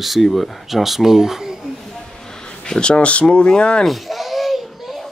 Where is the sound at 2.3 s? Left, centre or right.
Centre.